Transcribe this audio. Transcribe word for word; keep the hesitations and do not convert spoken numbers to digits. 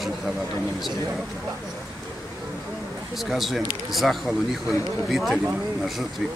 Žrtava Domovinskog rata. Iskazujem zahvalu njihovim obiteljima na žrtvi.